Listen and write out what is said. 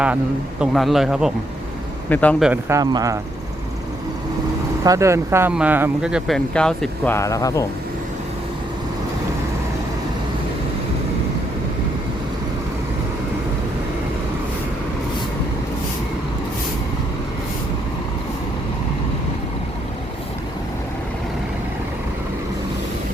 านตรงนั้นเลยครับผม ไม่ต้องเดินข้ามมา ถ้าเดินข้ามมามันก็จะเป็น 90 กว่าแล้วครับผม